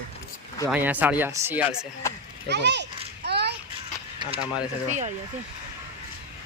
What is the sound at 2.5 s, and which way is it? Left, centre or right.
Speech, right.